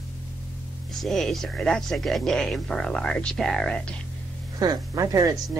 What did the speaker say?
Caesar, that's a good name for a large parrot. Huh, my parrot's